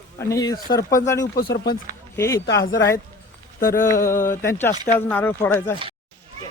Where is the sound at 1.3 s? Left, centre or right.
Left.